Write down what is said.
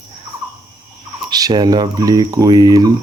Shall oblique will.